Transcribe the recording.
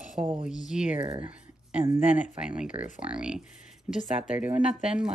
Whole year, and then it finally grew for me. And just sat there doing nothing.